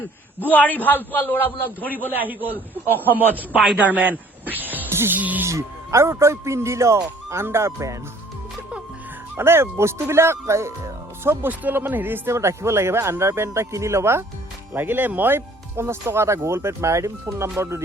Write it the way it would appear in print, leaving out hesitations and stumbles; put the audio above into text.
বোৱাৰী ভাল পোৱা ল'ৰাবোৰক ধৰিবলৈ আহি গ'ল অসমত স্পাইডাৰমেন। আৰু তই পিন্ধি ল আণ্ডাৰ পেণ্ট। মানে বস্তুবিলাক চব বস্তু অলপমান হেৰি চিষ্টেমত ৰাখিব লাগে ভাই। আণ্ডাৰ পেণ্ট এটা কিনি ল'বা, লাগিলে মই 50 টকা এটা গুগল পে'ত মাৰি দিম, ফোন নম্বৰটো।